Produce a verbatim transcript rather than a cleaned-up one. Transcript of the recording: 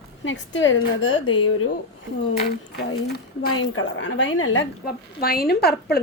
Next വരുന്നത് ദേ ഒരു wine wine കളറാണ്. വൈനല്ല, വൈനും പർപ്പിളും.